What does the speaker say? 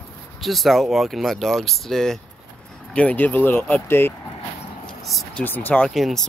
Just out walking my dogs today. Gonna give a little update, do some talking, some